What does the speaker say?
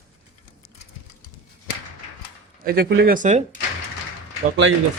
এই যে খুলে গেছে, লক লাগিয়ে গেছে।